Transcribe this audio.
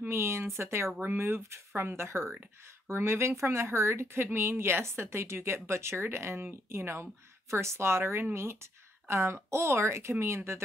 means that they are removed from the herd. Removing from the herd could mean, yes, that they do get butchered and, you know, for slaughter and meat. Or it can mean that